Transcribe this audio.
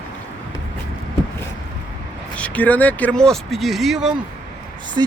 Шкіряне кермо з підігрівом.